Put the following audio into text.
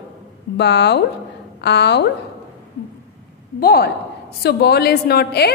Bowl, owl, ball. So ball is not a